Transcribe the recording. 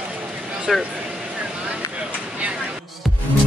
Serve.